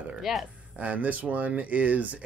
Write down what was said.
Yes. And this one is